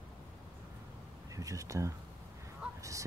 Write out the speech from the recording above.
You'll just have to see.